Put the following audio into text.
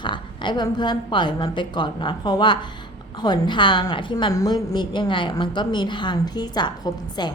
ค่ะ ให้เพื่อนๆปล่อยมันไปก่อนนะ เพราะว่า หนทางอะที่มันมืดมิดยังไง มันก็มีทางที่จะพบแสง